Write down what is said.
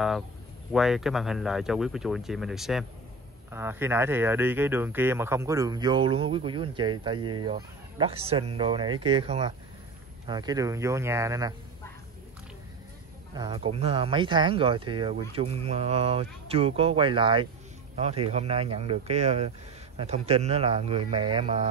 Quay cái màn hình lại cho quý cô chú anh chị mình được xem. Khi nãy thì đi cái đường kia mà không có đường vô luôn á quý cô chú anh chị, tại vì đất sình đồ này kia không à. Cái đường vô nhà này nè, cũng mấy tháng rồi thì Quỳnh Trung chưa có quay lại. Đó thì hôm nay nhận được cái thông tin đó là người mẹ mà.